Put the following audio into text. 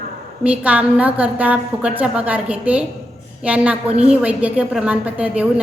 मी काम न करता फुकटचा पगार घेते. यांना कोणीही वैद्यकीय प्रमाणपत्र देऊ नये.